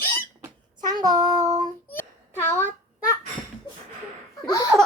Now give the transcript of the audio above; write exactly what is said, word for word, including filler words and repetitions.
성공. 다 왔다.